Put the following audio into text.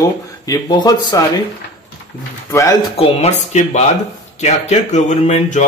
ये बहुत सारे 12th commerce के बाद क्या क्या गवर्नमेंट जॉब।